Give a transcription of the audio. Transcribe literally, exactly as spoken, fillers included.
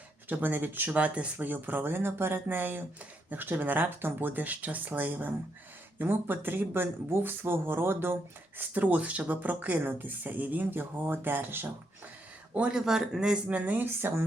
щоб не відчувати свою провину перед нею, якщо він раптом буде щасливим. Йому потрібен був свого роду струс, щоб прокинутися, і він його одержав. Олівер не змінився.